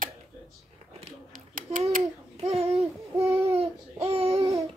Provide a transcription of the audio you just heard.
Benefits don't have to worry about coming back for reauthorization.